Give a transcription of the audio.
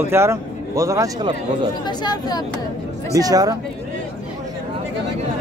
6,5. Bozor qancha qilyapti bozor? 5,5 qilyapti. 5,5.